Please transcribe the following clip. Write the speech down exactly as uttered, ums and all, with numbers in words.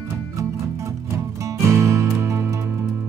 (no speech)